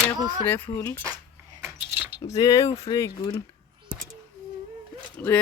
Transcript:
এক উপরে ফুল, যে উপরে ইগুন।